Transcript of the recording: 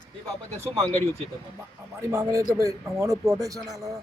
એ બાબતે શું માંગણીઓ છે તમારી? અમારી માંગણી કે ભાઈ, અમારું પ્રોટેક્શન આલો.